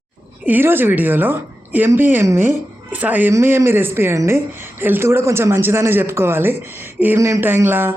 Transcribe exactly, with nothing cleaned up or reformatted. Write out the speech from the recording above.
ఈరోజు వీడియోలో ఎమ్మి ఎమ్మి ఎమ్మి ఎమ్మి రెసిపీ అండి. హెల్త్ కూడా కొంచెం మంచిదనే చెప్పుకోవాలి. ఈవినింగ్ టైంలో.